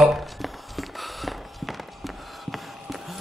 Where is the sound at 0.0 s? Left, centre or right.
Centre.